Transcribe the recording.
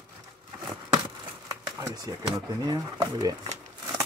Parecía que no tenía. Muy bien.